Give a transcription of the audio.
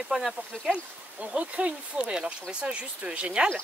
Pas n'importe lequel, on recrée une forêt. Alors je trouvais ça juste génial.